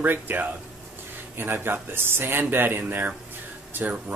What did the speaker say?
Breakdown, and I've got the sand bed in there to